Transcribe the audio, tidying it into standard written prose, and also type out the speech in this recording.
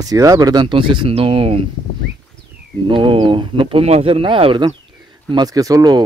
Ciudad, ¿verdad? Entonces no podemos hacer nada, ¿verdad? Más que solo.